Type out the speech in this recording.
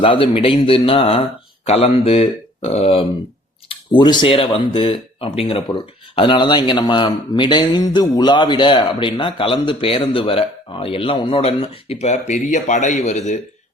அதாவது மிடைந்துன்னா கலந்து, ஒரு சேர வந்து அப்படிங்கிற பொருள். அதனாலதான் இங்க நம்ம மிடைந்து உலாவிட அப்படின்னா கலந்து பேர்ந்து வர, எல்லாம் உன்னோட. இப்ப பெரிய படை வருது.